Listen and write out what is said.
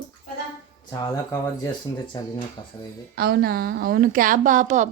చాలా కవర్ చేస్తుంది చలి నాకు అసలు ఇది. అవునా? అవును, క్యాబ్.